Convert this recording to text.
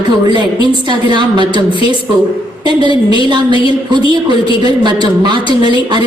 உள்ள இன்ஸ்டாகிராம் மற்றும் ஃபேஸ்புக் தங்களின் மேலாண்மையில் புதிய கொள்கைகள் மற்றும் மாற்றங்களை.